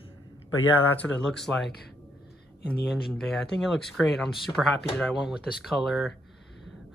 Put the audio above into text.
But yeah, that's what it looks like in the engine bay. I think it looks great. I'm super happy that I went with this color.